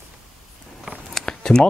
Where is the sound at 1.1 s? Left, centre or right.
Centre.